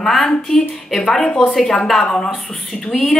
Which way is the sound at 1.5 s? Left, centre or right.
Centre.